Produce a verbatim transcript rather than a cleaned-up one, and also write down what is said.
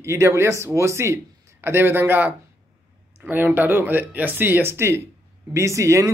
EWS, OC, అదేవిధంగా మనం ఏమంటారు అదే SC, ST, BC ఏ.